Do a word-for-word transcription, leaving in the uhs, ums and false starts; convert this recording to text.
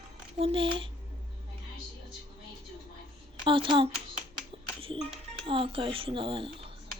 O ne? Ben her şeyi açıklamaya gidiyordum halbuki. Aa, tamam. Arkadaş, şunu ben al.